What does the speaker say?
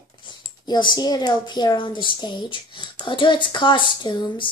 You'll see it'll appear on the stage. Go to its costumes.